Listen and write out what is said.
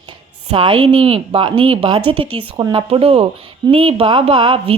సాయి నీ బాధ్యత తీసుకున్నప్పుడు నీ బాబా.